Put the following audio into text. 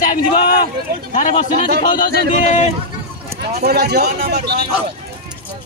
Time ଯିବ। ସାରେ ବସୁନାହାନ୍ତି, ଖାଉ ଦଉଛନ୍ତି।